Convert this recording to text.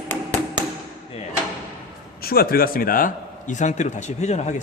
네, 추가 들어갔습니다. 이 상태로 다시 회전을 하겠습니다.